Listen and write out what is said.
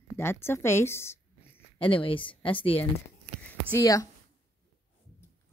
That's a face. Anyways, that's the end. See ya.